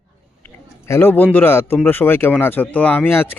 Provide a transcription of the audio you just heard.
Hello বন্ধুরা, তোমরা সবাই কেমন আছো? তো আমি আজকে